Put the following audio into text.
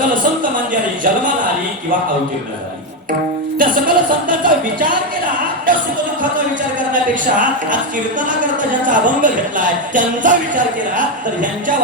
संत मंदिरी जन्माला आली किंवा अवतीर्ण झाली. त्या सकल संतांचा विचार केला, त्या सुखदुःखाचा विचार करण्यापेक्षा आज कीर्तना करता ज्यांचा अभंग घेतलाय त्यांचा विचार केला तर ह्यांच्या.